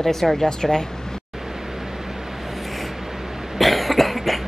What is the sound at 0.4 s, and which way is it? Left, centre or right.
Speech, left.